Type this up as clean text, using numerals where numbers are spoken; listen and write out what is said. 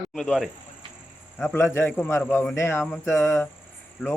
उमेदवार आहे. आपला जयकुमार भाऊने आमचं.